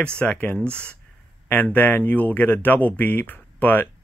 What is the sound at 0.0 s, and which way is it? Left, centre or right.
Speech, centre.